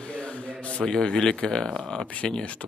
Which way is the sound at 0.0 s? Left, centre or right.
Left.